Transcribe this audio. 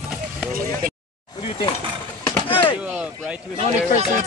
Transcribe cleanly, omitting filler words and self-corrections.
What do you think? Do a right to The only person.